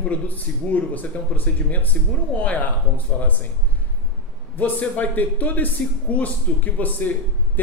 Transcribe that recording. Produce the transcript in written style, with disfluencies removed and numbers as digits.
Produto seguro, você tem um procedimento seguro, um OEA, vamos falar assim. Você vai ter todo esse custo que você